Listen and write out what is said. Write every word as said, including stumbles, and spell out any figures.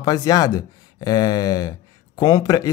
Rapaziada, é... compra.